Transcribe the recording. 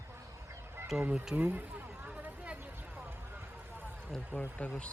Tomato, এরপর একটা করছি।